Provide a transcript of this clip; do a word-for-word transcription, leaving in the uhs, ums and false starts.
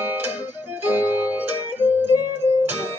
(no speech)